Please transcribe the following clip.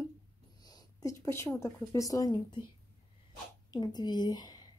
Ты почему такой прислонитый к двери?